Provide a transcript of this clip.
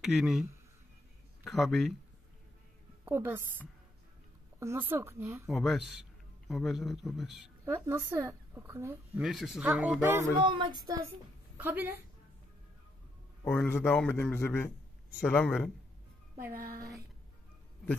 Skinny, Chubby, Obez. O nasıl okunuyor? Obez. Obez, evet, obez. Evet, nasıl okunuyor? Neyse, siz oyunuza devam edin. Obez mi olmak istersin? Kabine. Oyunuza devam edin, bize bir selam verin. Bay bay.